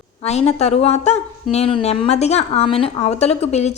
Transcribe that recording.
అయిన తరువాత నేను నెమ్మదిగా ఆమెను అవతలకు పిలిచి.